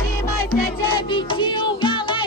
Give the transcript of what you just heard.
Mais 7 é 21, galera.